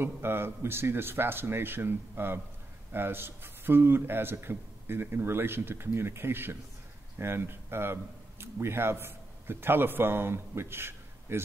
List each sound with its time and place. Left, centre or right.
0.0 s a man's voice: right